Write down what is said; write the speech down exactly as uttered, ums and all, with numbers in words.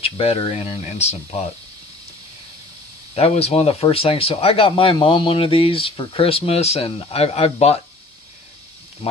Better in an Instant Pot. That was one of the first things. So I got my mom one of these for Christmas, and I, I've bought